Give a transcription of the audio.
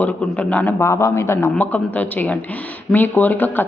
కోరుకుంటున్నాను. బాబా మీద నమ్మకంతో చేయండి, మీ కోరిక.